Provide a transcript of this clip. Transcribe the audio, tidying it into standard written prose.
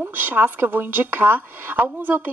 Chás que eu vou indicar, alguns eu tenho.